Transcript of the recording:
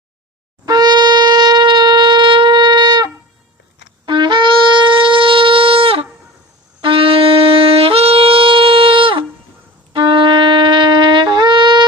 (no speech)